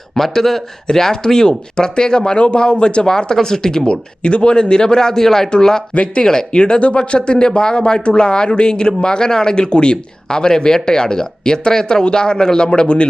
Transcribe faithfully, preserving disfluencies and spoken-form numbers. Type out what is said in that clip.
മറ്റത് രാഷ്ട്രീയവും പ്രത്യേക മനോഭാവം വെച്ച് വാർത്തകൾ സൃഷ്ടിക്കുമ്പോൾ ഇതുപോലെ നിരപരാധികളായിട്ടുള്ള വ്യക്തികളെ, ഇടതുപക്ഷത്തിന്റെ ഭാഗമായിട്ടുള്ള ആരുടെയെങ്കിലും മകനാണെങ്കിൽ കൂടിയും അവരെ വേട്ടയാടുക. എത്രയെത്ര ഉദാഹരണങ്ങൾ നമ്മുടെ മുന്നിൽ.